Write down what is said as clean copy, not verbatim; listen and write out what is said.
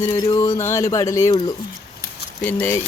ഇതിനൊരു 4 പടലേ ഉള്ളൂ. പിന്നെ.